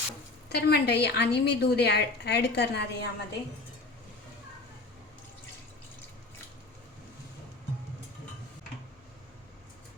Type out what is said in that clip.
तर मंडळी, आणि मी दूध ॲड करणार आहे यामध्ये.